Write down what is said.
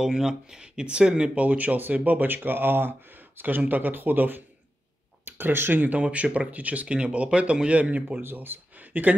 У меня и цельный получался, и бабочка, а, скажем так, отходов крошений там вообще практически не было. Поэтому я им не пользовался. И, конечно,